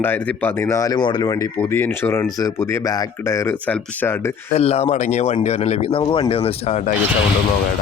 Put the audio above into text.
2014 model വണ്ടി, പുതിയ insurance, പുതിയ back tyre, self start, ഇതെല്ലാം അടങ്ങിയ വണ്ടി ഒരെണ്ണം ലഭിക്കും. നമുക്ക് വണ്ടി ഒന്ന് സ്റ്റാർട്ടാക്കി സൗണ്ട് ഒന്ന് നോക്കാം.